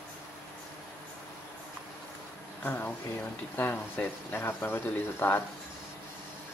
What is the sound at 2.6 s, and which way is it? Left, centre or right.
Speech, left.